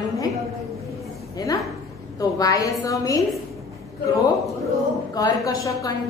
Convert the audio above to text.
है ना? तो YS means crow, कर्कश कंठ।